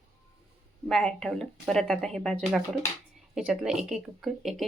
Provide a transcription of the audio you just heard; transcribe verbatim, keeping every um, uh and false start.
बाहेर ठेवलं. परत आता हे बाजूला करून याच्यातलं एक एक एक एक.